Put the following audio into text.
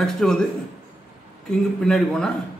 Next வந்து king பின்னாடி போனால்.